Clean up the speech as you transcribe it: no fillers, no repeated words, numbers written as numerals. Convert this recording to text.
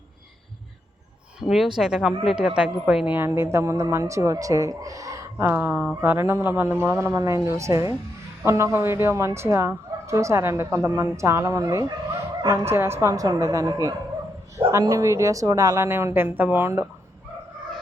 Views అయితే కంప్లీట్గా తగ్గిపోయినాయి అండి. ఇంతకుముందు మంచిగా వచ్చేది, ఒక 200 మంది 300 మంది అయినా చూసేది. మొన్న ఒక వీడియో మంచిగా చూసారండి కొంతమంది, చాలామంది మంచి రెస్పాన్స్ ఉండే దానికి. అన్ని వీడియోస్ కూడా అలానే ఉంటే ఎంత బాగుండు.